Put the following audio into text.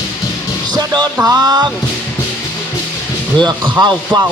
จะเดินทาง เพื่อเข้าเฝ้า